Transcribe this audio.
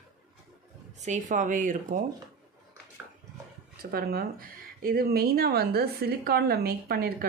சேஃபாகவே இருக்கும். ஸோ பாருங்கள், இது மெயினாக வந்து சிலிக்கானில் மேக் பண்ணியிருக்க.